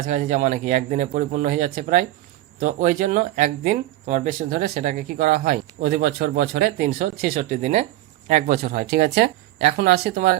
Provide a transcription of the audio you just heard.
কাছাকাছি যাওয়া মানে কি একদিনে পরিপূর্ণ হয়ে যাচ্ছে প্রায়। তো ওই জন্য একদিন তোমার বেশি ধরে সেটাকে কি করা হয়, অধিবছর বছরে 366 দিনে এক বছর হয়, ঠিক আছে। এখন আসি তোমার।